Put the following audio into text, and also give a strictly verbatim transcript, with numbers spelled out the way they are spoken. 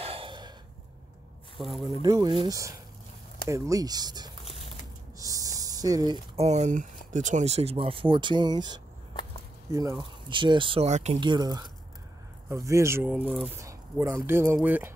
What I'm gonna do is at least sit it on the twenty-six by fourteens, you know, just so I can get a, a visual of what I'm dealing with.